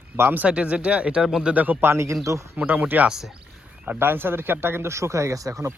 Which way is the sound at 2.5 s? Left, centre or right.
Right.